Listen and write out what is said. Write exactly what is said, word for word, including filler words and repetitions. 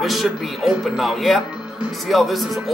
This should be open now. Yep. See how this is